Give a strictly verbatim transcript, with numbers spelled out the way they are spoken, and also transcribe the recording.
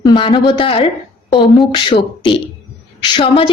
মানবতার অমোঘ শক্তি। সমাজে।